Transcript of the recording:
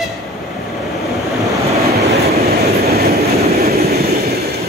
(no speech)